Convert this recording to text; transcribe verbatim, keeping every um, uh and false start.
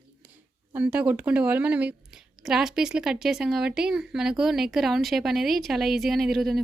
అంతా కొట్టుకుంటూ పోవాలి. మనం క్రాస్ పీస్లు కట్ చేసాం కాబట్టి మనకు neck round shape అనేది చాలా ఈజీగానే తిరుగుతుంది.